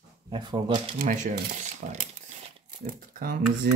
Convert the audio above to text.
I forgot to measure its height. It comes